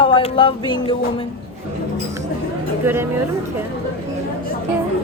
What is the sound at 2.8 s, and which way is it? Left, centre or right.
Speech, centre.